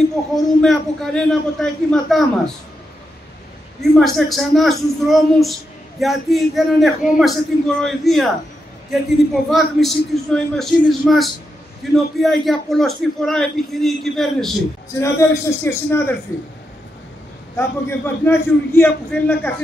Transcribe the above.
Υποχωρούμε από κανένα από τα αιτήματά μας. Είμαστε ξανά στους δρόμους γιατί δεν ανεχόμαστε την κοροϊδία και την υποβάθμιση της νοημοσύνης μας, την οποία για πολλωστή φορά επιχειρεί η κυβέρνηση. Συναδέλφες και συνάδελφοι, τα απογευματινά χειρουργεία που θέλει να καθιερώσει